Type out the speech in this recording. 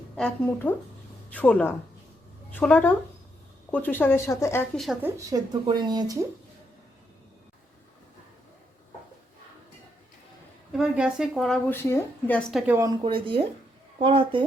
এক মুঠো ছোলা। ছোলাটাও কচু শাকের সাথে একই সাথে সেদ্ধ করে নিয়েছি। এবার গ্যাসে কড়া বসিয়ে গ্যাসটাকে অন করে দিয়ে কড়াতে।